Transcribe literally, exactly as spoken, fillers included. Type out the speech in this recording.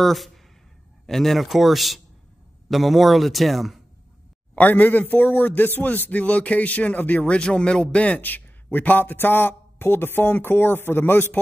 And then, of course, the memorial to Tim. All right, moving forward, this was the location of the original middle bench. We popped the top, pulled the foam core for the most part.